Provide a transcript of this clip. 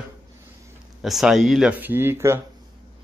Essa ilha fica.